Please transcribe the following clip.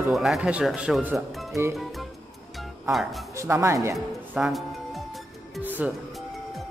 组来开始15次，1、2，适当慢一点，3、4。